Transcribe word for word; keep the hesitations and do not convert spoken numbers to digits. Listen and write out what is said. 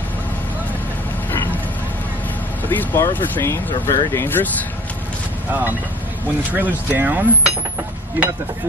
So these bars or chains are very dangerous. Um, when the trailer's down, you have to